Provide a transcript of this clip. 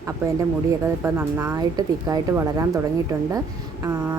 അപ്പോൾ എന്റെ മുടിയൊക്കെ ഇപ്പോൾ നന്നായിട്ട് തിക്കായിട്ട് വളരാൻ തുടങ്ങിയിട്ടുണ്ട്.